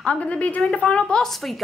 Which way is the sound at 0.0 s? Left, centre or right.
Centre.